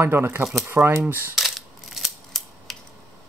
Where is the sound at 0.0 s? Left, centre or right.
Right.